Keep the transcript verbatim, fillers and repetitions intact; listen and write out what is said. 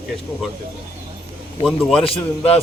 ಹೊರಟಿದ್ದಾರೆ. ಒಂದು ವರ್ಷದಿಂದ.